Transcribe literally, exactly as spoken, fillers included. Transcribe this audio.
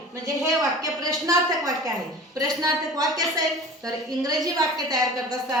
म्हणजे हे वाक्य प्रश्नार्थक वाक्य आहे. प्रश्नार्थक वाक्य असेल तर इंग्रजी वाक्य तयार करत असताना.